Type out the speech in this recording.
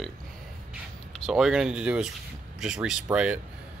So all you're gonna need to do is just respray it.